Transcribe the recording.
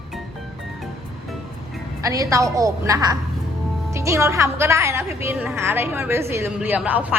อันนี้เตาอบนะคะ จริงๆเราทำก็ได้นะพี่บินหาอะไรที่มันเป็นสี่เหลี่ยมๆแล้วเอาไฟ